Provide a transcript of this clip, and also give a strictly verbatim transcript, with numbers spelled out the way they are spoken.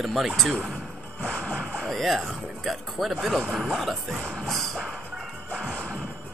Of money, too. Oh yeah, we've got quite a bit of a lot of things.